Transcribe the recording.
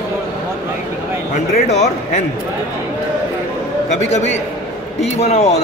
100 और एन, कभी कभी टी बना हुआ होता।